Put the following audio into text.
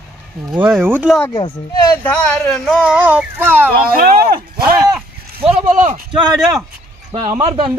ઓય, એવું જ લાગે છે. ધારનો પાયો. બોલો બોલો. ચો હેડ્યો? ભાઈ, અમાર ધંધો.